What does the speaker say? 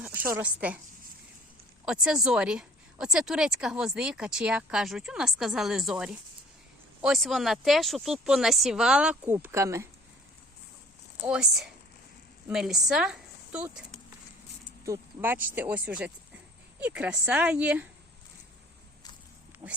Що росте? Оце зорі. Оце турецька гвоздика, чи як кажуть, у нас сказали зорі. Ось вона теж тут понасівала кубками. Ось меліса тут. Тут, бачите, ось уже і краса є. Ось.